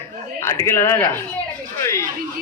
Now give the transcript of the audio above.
అటుకెళ్ళి అలాగా.